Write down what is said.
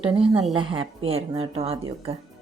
നല്ല ഹാപ്പി ആയിരുന്നു കേട്ടോ ആദ്യമൊക്കെ.